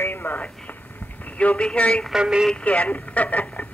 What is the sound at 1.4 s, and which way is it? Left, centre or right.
Speech, left.